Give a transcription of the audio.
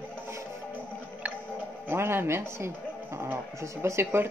Voilà, merci. Alors, je sais pas c'est quoi le